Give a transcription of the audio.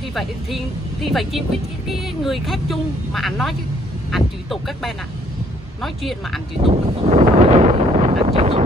Thì phải chịu cái người khác chung mà ảnh nói chứ. Ảnh chửi tục các bạn ạ. Nói chuyện mà ảnh chửi tục mình không nói. Ảnh chửi tục.